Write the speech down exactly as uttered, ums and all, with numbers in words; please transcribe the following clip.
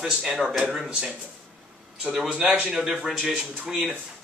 And our bedroom, the same thing. So there was actually no differentiation between.